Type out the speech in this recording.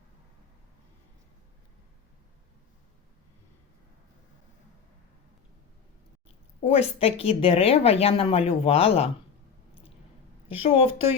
Ось такі дерева я намалювала жовтою.